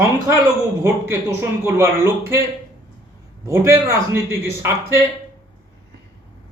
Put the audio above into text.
সংখ্যালঘু ভোটকে তোষণ করবার লক্ষ্যে, ভোটের রাজনীতিক স্বার্থে।